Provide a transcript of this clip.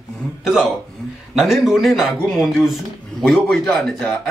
Ti sawa? Na nĩ ndũũ nĩ naku ũmũnthĩ ũsu, ũyũka ũitaanĩkya,